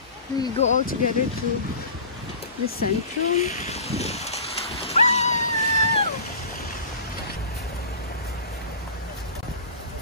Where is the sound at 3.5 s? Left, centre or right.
Centre.